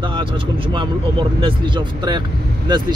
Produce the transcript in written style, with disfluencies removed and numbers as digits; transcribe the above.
غتكون مجموعة من الأمور، الناس اللي جاو في الطريق، الناس اللي.